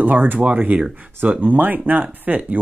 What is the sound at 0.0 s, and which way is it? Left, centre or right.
Speech, right.